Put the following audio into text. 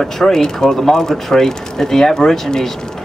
A tree called the mulga tree that the Aborigines